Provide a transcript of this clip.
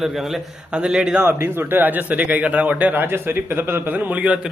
இருக்காங்களே அந்த லேடி தான் அப்படின்னு சொல்லிட்டு ராஜேஸ்வரி கை காட்டுறாங்க. உடனே ராஜேஸ்வரி பித பித பிதன்னு முழிக்கிறா.